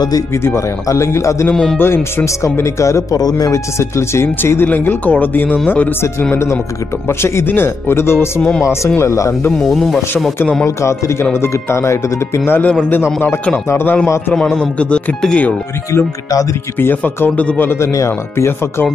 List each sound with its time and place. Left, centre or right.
0.8 s speech: left
1.5 s speech: centre
1.8 s speech: left
3.2 s speech: left
3.5 s speech: left
6.3 s speech: left
8.4 s speech: centre
8.6 s speech: left
9.7 s speech: centre
11.4 s speech: left
12.4 s speech: left
14.6 s speech: centre
16.8 s speech: left
17.7 s speech: left